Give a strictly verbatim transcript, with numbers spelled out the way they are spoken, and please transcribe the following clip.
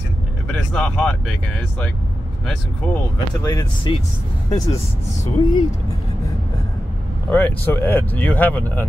But it's not hot bacon. It's like nice and cool, ventilated seats. This is sweet. All right, so Ed, you have an, an